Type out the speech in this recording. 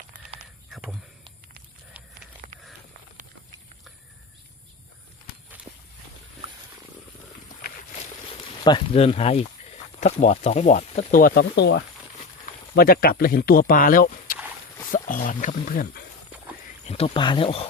ครับผม ไปเดินหาอีกสักบอดสองบอดสักตัวสองตัว ว่าจะกลับแล้วเห็นตัวปลาแล้ว สะอ่อนครับเพื่อนๆ เห็นตัวปลาแล้วโอ้